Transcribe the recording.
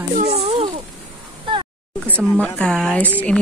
Kesemek guys. Ini.